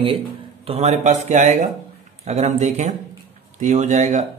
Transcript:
तो हमारे पास क्या आएगा, अगर हम देखें तो ये हो जाएगा।